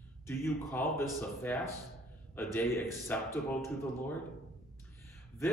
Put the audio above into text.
Do you call this a fast, a day acceptable to the Lord?